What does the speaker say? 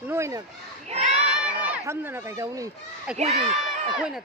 ꯅꯣꯏꯅ ꯐꯝꯗꯅ ꯀꯩꯗꯧꯅꯤ? ꯑꯩꯈꯣꯏꯗꯤ ꯑꯩꯈꯣꯏꯅ꯫